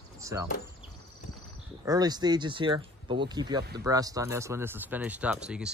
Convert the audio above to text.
So early stages here, but we'll keep you up to breast on this when this is finished up so you can see.